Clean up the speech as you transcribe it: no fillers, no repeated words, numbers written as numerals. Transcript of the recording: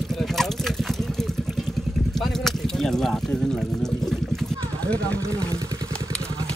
ইয়াল্লা হাতে যেন লাগে না।